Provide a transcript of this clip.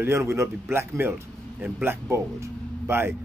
Leone will not be blackmailed and blackballed by